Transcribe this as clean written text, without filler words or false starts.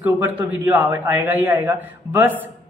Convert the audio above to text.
ऊपर तो वीडियो आएगा ही आएगा। बस।